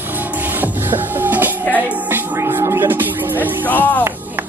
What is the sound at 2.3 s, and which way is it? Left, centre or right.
Music, right.